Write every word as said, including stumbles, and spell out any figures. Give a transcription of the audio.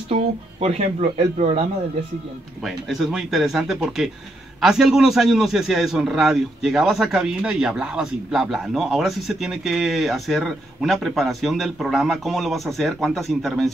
Tú, por ejemplo, el programa del día siguiente? Bueno, eso es muy interesante porque hace algunos años no se hacía eso en radio. Llegabas a cabina y hablabas y bla, bla, ¿no? Ahora sí se tiene que hacer una preparación del programa, cómo lo vas a hacer, cuántas intervenciones.